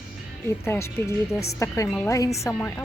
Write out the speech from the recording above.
І теж підійде з такими легінсами.